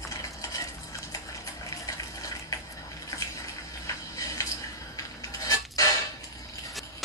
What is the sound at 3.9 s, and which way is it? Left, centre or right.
Music, left.